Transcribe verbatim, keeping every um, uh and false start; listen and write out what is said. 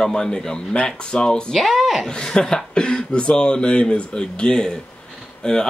My nigga Max Sauce. Yeah. The song name is Again. And